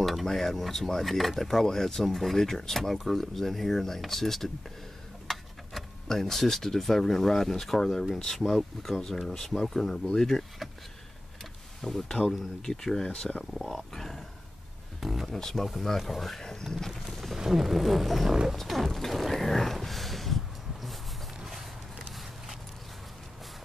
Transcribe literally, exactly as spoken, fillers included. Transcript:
Owner mad when somebody did. They probably had some belligerent smoker that was in here, and they insisted they insisted if they were gonna ride in this car they were gonna smoke because they're a smoker and they're belligerent. I would have told them to get your ass out and walk. I'm not gonna smoke in my car. Here.